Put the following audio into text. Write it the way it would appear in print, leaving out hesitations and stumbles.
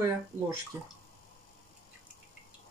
Ложки.